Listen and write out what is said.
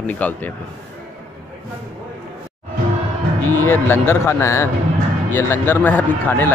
निकालते हैं फिर। जी ये लंगर खाना है, ये लंगर में अभी खाने।